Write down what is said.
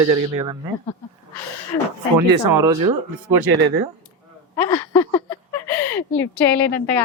జరిగింది కదండి. ఫోన్ చేసాం ఆ రోజు, లిఫ్ట్ కూడా చేయలేదు. లిఫ్ట్ చేయలేనంతగా.